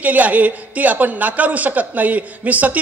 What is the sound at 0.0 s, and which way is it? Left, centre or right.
A man's voice, right.